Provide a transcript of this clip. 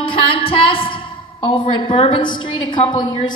Contest over at Bourbon Street a couple years.